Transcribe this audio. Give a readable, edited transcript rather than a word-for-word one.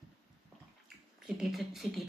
สิติด